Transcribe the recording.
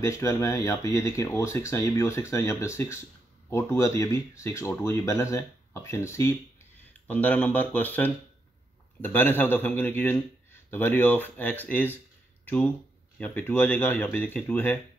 H12 है, यहाँ पे ये देखें O6 है, ये भी O6 है, यहाँ पे 6O2 है तो ये भी 6O2 है, ये बैलेंस है, option C. 15 number question, the balance of the chemical equation, the value of x is 2, यहाँ पे 2 आ जाएगा, यहाँ पे देखें 2 है।